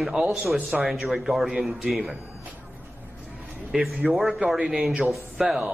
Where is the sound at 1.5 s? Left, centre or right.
Centre.